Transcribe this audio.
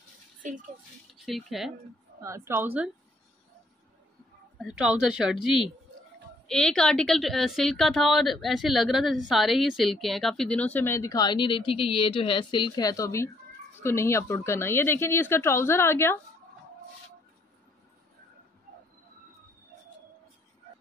Silk है। Silk है। Trouser, अच्छा ट्राउज़र शर्ट जी। एक आर्टिकल सिल्क का था और ऐसे लग रहा था जैसे सारे ही सिल्क के हैं। काफ़ी दिनों से मैं दिखाई नहीं रही थी कि ये जो है सिल्क है, तो अभी इसको नहीं अपलोड करना। ये देखें जी, इसका ट्राउज़र आ गया।